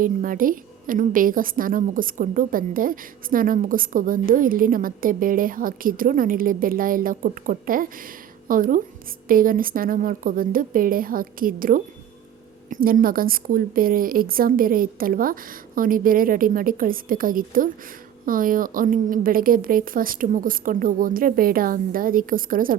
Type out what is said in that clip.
Clean ಮಾಡಿ ನಾನು ಬೇಗ ಸ್ನಾನ ಮುಗಿಸ್ಕೊಂಡು ಬಂದೆ. ಸ್ನಾನ ಮುಗಿಸ್ಕೊಬಂದು ಇಲ್ಲಿ ನಮ್ಮತ್ತೆ ಬೇಳೆ ಹಾಕಿದ್ರು. ನಾನಿಲ್ಲಿ ಬೆಲ್ಲ ಎಲ್ಲ ಕುಟ್ಕೊಟ್ಟೆ. ಅವರು ಬೇಗನೆ ಸ್ನಾನ ಮಾಡ್ಕೊಬಂದು ಬೇಳೆ ಹಾಕಿದ್ರು. ನನ್ನ ಮಗನ ಸ್ಕೂಲ್ ಬೇರೆ ಎಕ್ಸಾಮ್ ಬೇರೆ ಇತ್ತಲ್ವ, ಅವನಿಗೆ ಬೇರೆ ರೆಡಿ ಮಾಡಿ ಕಳಿಸ್ಬೇಕಾಗಿತ್ತು. ಅವ್ನಿಗೆ ಬೆಳಗ್ಗೆ ಬ್ರೇಕ್ಫಾಸ್ಟ್ ಮುಗಿಸ್ಕೊಂಡು ಹೋಗು ಅಂದರೆ ಬೇಡ ಅಂದ. ಅದಕ್ಕೋಸ್ಕರ ಸ್ವಲ್ಪ.